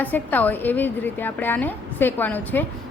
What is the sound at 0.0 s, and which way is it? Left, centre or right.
Speech, centre.